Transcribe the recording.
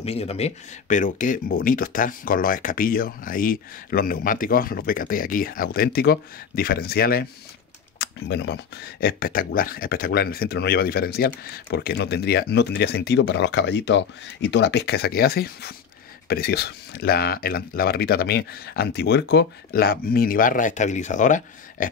Aluminio también, pero qué bonito está con los escapillos ahí, los neumáticos, los BKT aquí auténticos, diferenciales. Bueno, vamos, espectacular, espectacular. En el centro no lleva diferencial porque no tendría sentido para los caballitos y toda la pesca esa que hace. Precioso. La barrita también antivuelco, la mini barra estabilizadora.